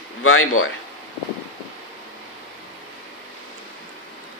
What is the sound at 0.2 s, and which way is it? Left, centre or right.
Speech, left.